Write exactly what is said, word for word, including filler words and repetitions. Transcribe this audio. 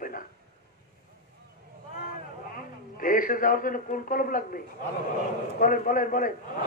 না। বেহেশতে যাওয়ার জন্য কোন কলব লাগবে? বলেন বলেন বলেন।